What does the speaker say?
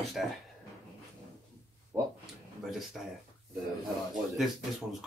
Astaire. What? Red Astaire. What is it? This one's.